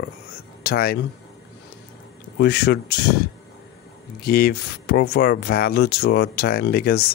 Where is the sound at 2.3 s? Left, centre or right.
Left.